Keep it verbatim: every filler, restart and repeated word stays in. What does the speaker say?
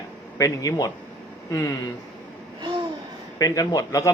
เป็นอย่างนี้หมด อืม เป็นกันหมดแล้วก็